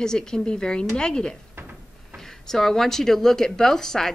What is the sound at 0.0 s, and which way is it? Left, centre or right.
Speech, centre.